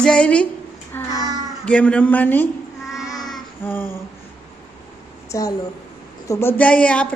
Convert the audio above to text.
મજા આવી ગેમ રમવાની? હા, ચાલો, તો બધાએ આ.